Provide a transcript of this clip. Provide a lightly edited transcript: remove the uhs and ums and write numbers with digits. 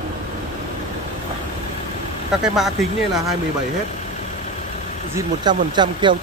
Các cái mã kính này là 217 hết. Zin 100% keo.